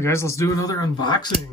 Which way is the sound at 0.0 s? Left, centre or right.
Centre.